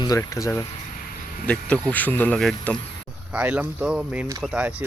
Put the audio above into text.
সুন্দর একটা জায়গা, দেখতে খুব সুন্দর লাগে একদম। আইলাম তো মেইন কথা আইসি।